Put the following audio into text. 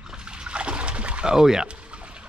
Oh yeah.